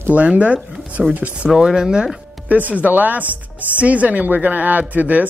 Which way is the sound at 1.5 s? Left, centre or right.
Centre.